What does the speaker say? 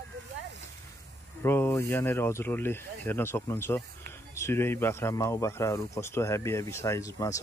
र यहाँनिर हजुरहरूले हेर्न सक्नुहुन्छ सिरोही बाख्रा, माउ बाख्राहरू कस्तो हेभी हेभी साइजमा छ।